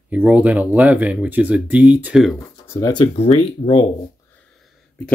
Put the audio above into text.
He rolled an 11, which is a D2. So that's a great roll.